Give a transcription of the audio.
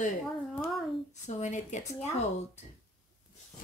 So when it gets cold,